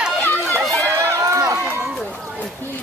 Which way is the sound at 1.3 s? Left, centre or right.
Right.